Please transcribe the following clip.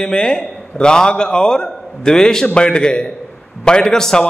में राग और द्वेष बैठ गए। बैठकर सवाल।